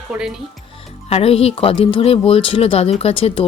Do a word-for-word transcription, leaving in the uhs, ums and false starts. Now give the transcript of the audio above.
করে নিই। আরোহী কদিন ধরে বলছিল দাদুর কাছে।